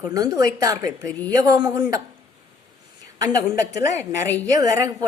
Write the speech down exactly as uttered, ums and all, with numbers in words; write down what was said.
கொண்டு வந்து வைத்தார்கள். பெரிய ஹோமகுண்டம். அந்த குண்டத்தில் நிறைய விறகு.